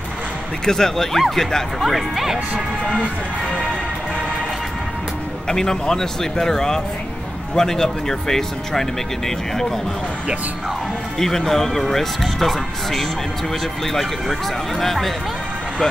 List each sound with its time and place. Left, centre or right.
0.7 s speech: centre
3.0 s speech: left
5.5 s speech: centre
11.1 s speech: centre
14.8 s speech: centre